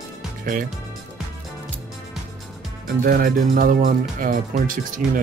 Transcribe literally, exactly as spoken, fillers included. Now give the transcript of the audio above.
Okay. And then I did another one, uh, point sixteen.